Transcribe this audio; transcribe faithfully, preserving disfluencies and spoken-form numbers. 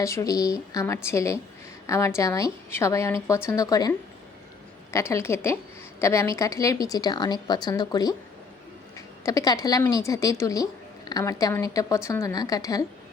শাশুড়ি, আমার ছেলে, আমার জামাই সবাই অনেক পছন্দ করেন কাঁঠাল খেতে। তবে আমি কাঁঠালের বিচিটা অনেক পছন্দ করি। তবে কাঁঠাল আমি নিজ হাতেই তুলি, আমার তেমন একটা পছন্দ না কাঁঠাল।